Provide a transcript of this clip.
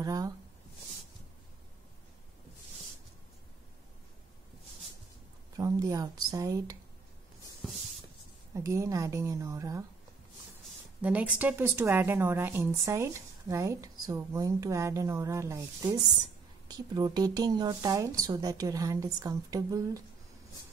Aura from the outside, again adding an aura. The next step is to add an aura inside, right? So going to add an aura like this. Keep rotating your tile so that your hand is comfortable.